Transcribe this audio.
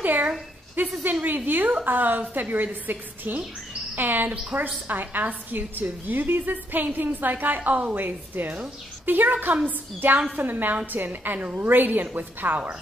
There. This is in review of February the 16th, and of course I ask you to view these as paintings like I always do. The hero comes down from the mountain and radiant with power.